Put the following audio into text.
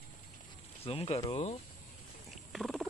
Zoom करो।